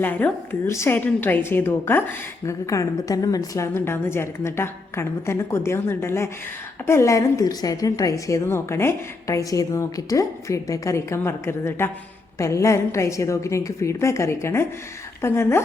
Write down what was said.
എല്ലാവരും തീർച്ചയായിട്ടും ട്രൈ ചെയ്ത് നോക്കുക. നിങ്ങൾക്ക് കാണുമ്പോൾ തന്നെ മനസ്സിലാകുന്നുണ്ടാകുമെന്ന് വിചാരിക്കുന്നു കേട്ടോ. കാണുമ്പോൾ തന്നെ കൊതിയാവുന്നുണ്ടല്ലേ? അപ്പോൾ എല്ലാവരും തീർച്ചയായിട്ടും ട്രൈ ചെയ്ത് നോക്കണേ. ട്രൈ ചെയ്ത് നോക്കിയിട്ട് ഫീഡ്ബാക്ക് അറിയിക്കാൻ മറക്കരുത് കേട്ടോ. അപ്പോൾ എല്ലാവരും ട്രൈ ചെയ്ത് നോക്കിയിട്ട് എനിക്ക് ഫീഡ്ബാക്ക് അറിയിക്കണേ. അപ്പം അങ്ങനെ.